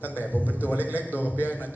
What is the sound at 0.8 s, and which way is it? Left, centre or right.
Speech, right.